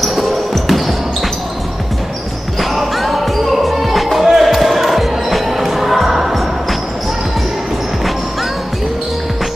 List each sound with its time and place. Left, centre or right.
0.0 s basketball bounce: centre
2.7 s basketball bounce: centre